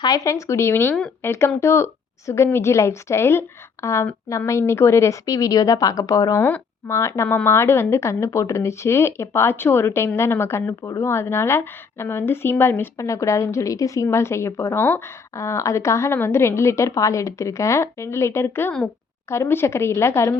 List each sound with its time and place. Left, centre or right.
0.0 s speech: left
6.3 s speech: left
13.0 s speech: left